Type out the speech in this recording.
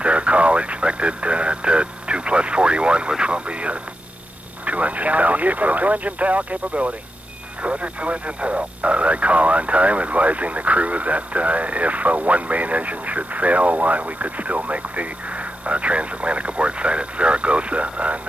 Call expected to 2 plus 41, which will be two-engine tail capability. Two-engine tail capability. Roger, two-engine tail. That call on time, advising the crew that if one main engine should fail, we could still make the transatlantic abort site at Zaragoza on